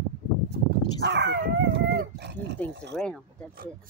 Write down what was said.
Just a few things around, but that's it.